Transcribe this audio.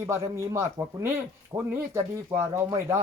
บารมีมากกว่าคนนี้ คนนี้จะดีกว่าเราไม่ได้